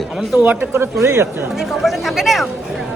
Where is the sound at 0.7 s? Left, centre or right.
Right.